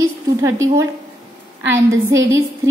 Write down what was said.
Is 230 volt and the Z is 3.